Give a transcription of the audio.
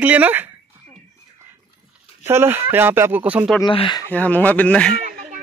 लिए ना। चलो यहाँ पे आपको कुसुम तोड़ना है, यहाँ मुहा बिनना है।